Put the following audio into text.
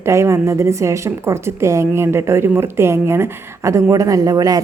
ആയി വന്നതിന് ശേഷം കുറച്ച് തേങ്ങയുണ്ട് കേട്ടോ, ഒരു മുറി തേങ്ങയാണ്, അതും കൂടെ നല്ലപോലെ.